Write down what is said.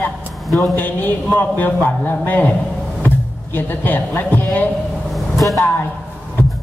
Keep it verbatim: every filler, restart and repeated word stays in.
ดวงใจนี้มอบเมียฝันและแม่ เกียรติแจกและแค้เพื่อตาย